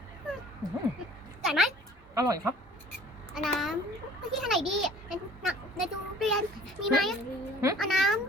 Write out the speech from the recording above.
อืม ไก่ไหม อร่อยครับ เอาน้ำไปที่ไหนดีในตู้เรียนมีไหม หืม เอาน้ำ